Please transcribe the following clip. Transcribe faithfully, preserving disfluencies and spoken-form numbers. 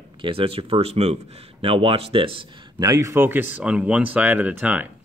Okay, so that's your first move. Now watch this. Now you focus on one side at a time.